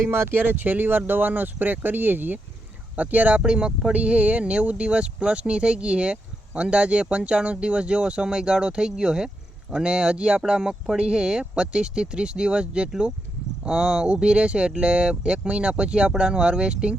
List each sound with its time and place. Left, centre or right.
0.1 s speech: right; by 16.9 s centre